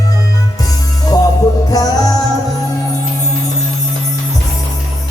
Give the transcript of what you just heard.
ขอบคุณครับ